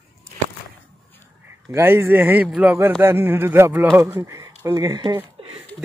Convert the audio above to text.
Guys, यही blogger दा Neruda blog बोल के।